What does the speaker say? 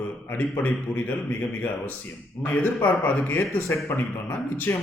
அடிப்படை புரிதல் மிக மிக அவசியம். நம்ம எதிர்பார்ப்பு அதுக்கு ஏற்று செட் பண்ணிக்கிட்டோம்னா நிச்சயம்.